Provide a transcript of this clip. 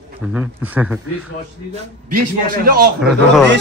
5 boshliklar. 5 boshliklar oxirida.